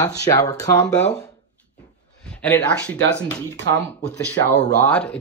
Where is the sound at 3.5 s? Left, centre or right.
Right.